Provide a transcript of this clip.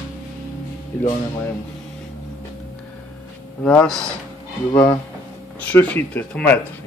Ile one mają? Raz, dwa, trzy fity, to metr.